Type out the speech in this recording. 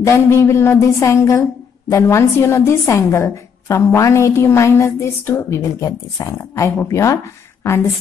Then we will know this angle. Then once you know this angle, from 180 minus this two, we will get this angle. I hope you are understanding.